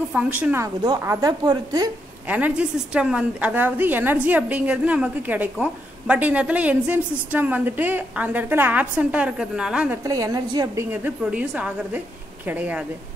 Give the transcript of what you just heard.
Function ஆகுதோ அதை பொறுத்து எனர்ஜி சிஸ்டம் வந்து, அதாவது எனர்ஜி அப்படிங்கிறது நமக்கு கிடைக்கும். பட் இந்த இடத்துல என்சைம் சிஸ்டம் வந்துட்டு அந்த இடத்துல ஆப்சண்ட்டாக இருக்கிறதுனால அந்த இடத்துல எனர்ஜி அப்படிங்கிறது ப்ரொடியூஸ் ஆகிறது கிடையாது.